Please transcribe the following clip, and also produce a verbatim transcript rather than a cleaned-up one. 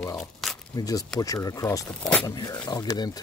Well, let me just butcher it across the bottom here. I'll get into